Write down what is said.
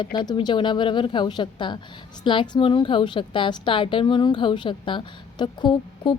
ना तुम्ही जेवणाबरोबर खाऊ शकता, स्नॅक्स म्हणून खाऊ शकता, स्टार्टर म्हणून खाऊ शकता. तर खूप खूप.